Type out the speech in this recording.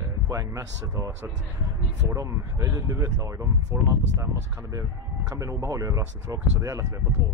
Poängmässigt och så att får de, det är ett lurigt lag, får de allt att stämma så kan det bli en obehaglig överraskning tror jag också. Så det gäller att vi är på tå.